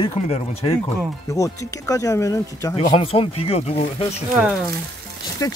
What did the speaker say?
제일 큽니다, 여러분. 제일 커. 이거 집게까지 하면은 진짜 한 이거 한번 손 비교 누구 해주세요. 10cm.